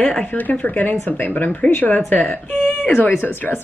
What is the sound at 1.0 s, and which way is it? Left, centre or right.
Speech, left.